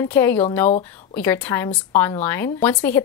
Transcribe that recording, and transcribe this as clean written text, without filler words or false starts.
10K, you'll know your times online. Once we hit